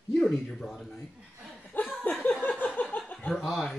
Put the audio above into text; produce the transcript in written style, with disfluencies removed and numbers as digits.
You don't need your bra tonight. Her eyes.